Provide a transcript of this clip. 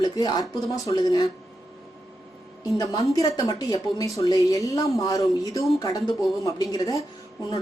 அற்புதமா சொல்லுதுங்க. இந்த மந்திரத்தை மட்டும் எப்பவுமே சொல்லு, எல்லாம் மாறும், இதுவும் கடந்து போகும் அப்படிங்கிறத உன்னோட.